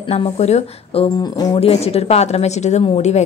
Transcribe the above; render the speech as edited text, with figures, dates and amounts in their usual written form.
നമുക്കൊരു മൂടി വെച്ചിട്ടൊരു പാത്രം വെച്ചിട്ട് ഇത് മൂടി.